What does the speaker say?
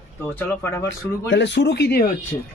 তো চলো ফটাফট শুরু করি। তাহলে শুরু কি দিয়ে হচ্ছে?